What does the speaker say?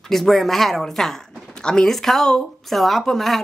Just wearing my hat all the time. I mean, it's cold, so I put my hat